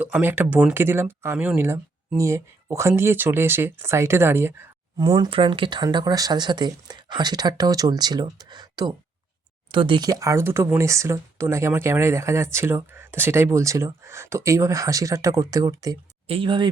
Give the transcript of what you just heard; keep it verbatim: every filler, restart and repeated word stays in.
তো আমি একটা বোনকে দিলাম, আমিও নিলাম। নিয়ে ওখান দিয়ে চলে এসে সাইডে দাঁড়িয়ে মন প্রাণকে ঠান্ডা করার সাথে সাথে হাসি ঠাট্টাও চলছিল। তো তো দেখি আরও দুটো বোন এসেছিলো, তো নাকি আমার ক্যামেরায় দেখা যাচ্ছিলো, তো সেটাই বলছিল। তো এইভাবে হাসি ঠাট্টা করতে করতে এইভাবে।